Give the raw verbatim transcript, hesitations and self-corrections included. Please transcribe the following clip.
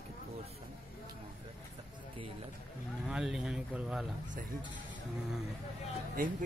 Portion मारत अकेला। मार लिहन ऊपर वाला। सही। हाँ। एक।